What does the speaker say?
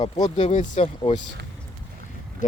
Капот дивиться, ось.